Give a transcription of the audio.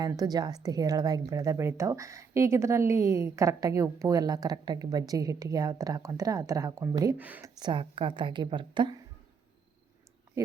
ಅಂತೂ ಜಾಸ್ತಿ ಹೇರಳವಾಗಿ ಬೆಳೆದ ಬೆಳಿತಾವೆ. ಈಗ ಇದರಲ್ಲಿ ಕರೆಕ್ಟಾಗಿ ಉಪ್ಪು ಎಲ್ಲ ಕರೆಕ್ಟಾಗಿ ಬಜ್ಜಿ ಹಿಟ್ಟಿಗೆ ಯಾವ ಥರ ಹಾಕ್ಕೊಂತೀರ ಆ ಥರ ಹಾಕ್ಕೊಂಬಿಡಿ, ಸಖತ್ತಾಗಿ ಬರುತ್ತೆ.